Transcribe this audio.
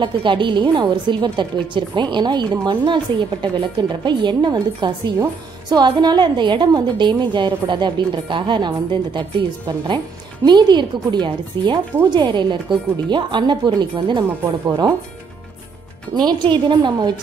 விளக்குக்கு அடியிலையும் நான் ஒரு சில்வர் தட்டு வச்சுருப்பேன். ஏன்னா இது மண்ணால் செய்யப்பட்ட விளக்குன்றப்ப எண்ணெய் வந்து கசியும். ஸோ அதனால அந்த இடம் வந்து டேமேஜ் ஆயிடக்கூடாது அப்படின்றக்காக நான் வந்து இந்த தட்டு யூஸ் பண்ணுறேன். மீதி இருக்கக்கூடிய அரிசியை பூஜை அறையில் இருக்கக்கூடிய அன்னபூரணிக்கு வந்து நம்ம போட போகிறோம். நேற்றைய தினம் நம்ம வச்ச